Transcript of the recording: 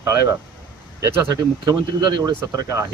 टाळाव्यात याच्यासाठी मुख्यमंत्री जर एवढे सतर्क आहेत.